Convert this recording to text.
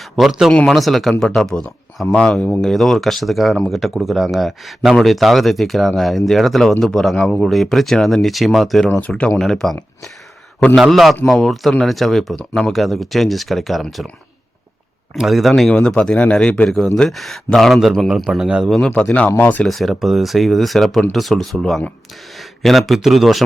ஒருத்தவங்க மனசில் கண்பட்டால் போதும், அம்மா இவங்க ஏதோ ஒரு கஷ்டத்துக்காக நம்மக்கிட்ட கொடுக்குறாங்க, நம்மளுடைய தாகத்தை தீர்க்கிறாங்க, இந்த இடத்துல வந்து போகிறாங்க, அவங்களுடைய பிரச்சனை வந்து நிச்சயமாக தீரணும்னு சொல்லிட்டு அவங்க நினைப்பாங்க. ஒரு நல்ல ஆத்மா ஒருத்தர் நினச்சாவே போதும், நமக்கு அதுக்கு சேஞ்சஸ் கிடைக்க ஆரம்பிச்சிடும். அதுக்கு தான் நீங்கள் வந்து பார்த்தீங்கன்னா நிறைய பேருக்கு வந்து தான தர்மங்கள் பண்ணுங்கள். அது வந்து பார்த்திங்கன்னா அமாவாசையில் சிறப்பு செய்வது சிறப்புன்ட்டு சொல்லுவாங்க. ஏன்னா பித்ரு தோஷம்.